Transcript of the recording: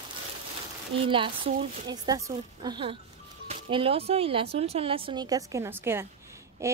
Y la azul, esta azul, ajá. El oso y la azul son las únicas que nos quedan.